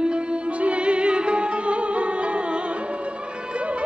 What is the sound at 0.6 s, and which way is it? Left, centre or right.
Music, right.